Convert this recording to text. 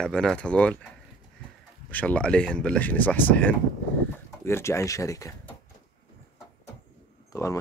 بنات هذول ما شاء الله عليهن بلشن يصحصحن ويرجعن شركة. طبعا.